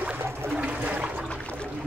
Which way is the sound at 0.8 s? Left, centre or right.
Right.